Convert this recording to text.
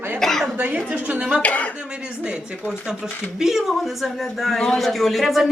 А як вам так вдається, що нема перед ними різниці? Якогось там трошки білого не заглядає, трошки олівця. Треба.